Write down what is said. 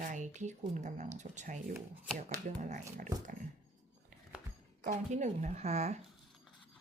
ๆที่คุณกำลังชดใช้อยู่เกี่ยวกับเรื่องอะไรมาดูกัน กองที่หนึ่งนะคะ